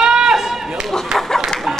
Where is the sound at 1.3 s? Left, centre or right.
Centre.